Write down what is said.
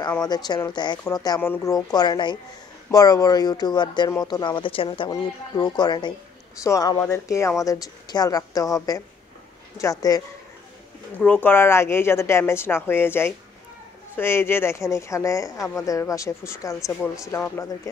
আমাদের চ্যানেলটা এখনও তেমন গ্রো করে নাই, বড় বড় ইউটিউবারদের মতন আমাদের চ্যানেল তেমন গ্রো করে নাই। সো আমাদেরকে আমাদের খেয়াল রাখতে হবে যাতে গ্রো করার আগেই যাতে ড্যামেজ না হয়ে যায়। তো এই যে দেখেন এখানে আমাদের বাসায় ফুচকা আনছে, বলছিলাম আপনাদেরকে।